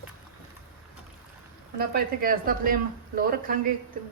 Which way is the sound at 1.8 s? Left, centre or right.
Right.